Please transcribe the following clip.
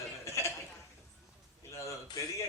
இல்லை, அது ஒரு பெரிய.